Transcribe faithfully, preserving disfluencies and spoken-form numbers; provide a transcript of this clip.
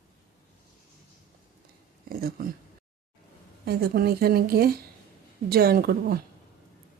এই দেখুন, এই দেখুন, এখানে গিয়ে জয়েন করব।